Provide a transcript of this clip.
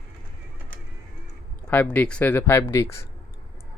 5 disk, এই যে 5 disk.